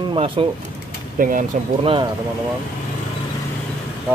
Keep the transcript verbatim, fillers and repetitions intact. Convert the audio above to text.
Masuk dengan sempurna teman-teman.